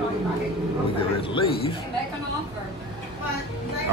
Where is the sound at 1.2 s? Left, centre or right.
Centre.